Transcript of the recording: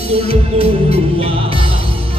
uNkulunkulu wami.